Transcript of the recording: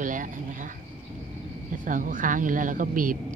แล้วเห็นไหมคะ เกสรเขาค้างอยู่แล้วแล้วก็บีบ